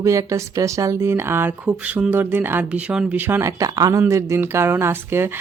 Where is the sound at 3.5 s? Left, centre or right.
Right.